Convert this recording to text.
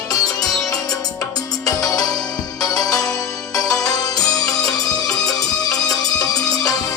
(no speech)